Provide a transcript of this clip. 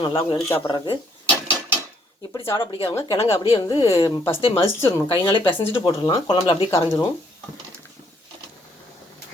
நல்லா அவங்க எடுத்து சாப்பிட்றதுக்கு. இப்படி சாப்பிட பிடிக்காதவங்க கிழங்கு அப்படியே வந்து ஃபஸ்ட்டே மசிச்சிடணும். கையினாலே பிசைஞ்சிட்டு போட்டுடலாம். குழம்புல அப்படியே கரைஞ்சிரும்.